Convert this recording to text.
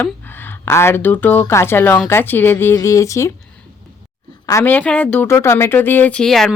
আর দুটো কাঁচা লঙ্কা চিড়ে দিয়ে দিয়েছি। আমি এখানে দুটো টমেটো দিয়েছি আর।